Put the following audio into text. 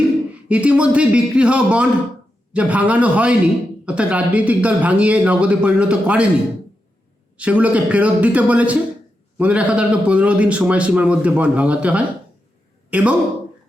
ইতিমধ্যে বিক্রি হওয়া বন্ড যা ভাঙানো হয়নি, অর্থাৎ রাজনৈতিক দল ভাঙিয়ে নগদে পরিণত করেনি, সেগুলোকে ফেরত দিতে বলেছে। মনে রাখা দরকার, 15 দিন সময়সীমার মধ্যে বন্ড ভাঙাতে হয়। এবং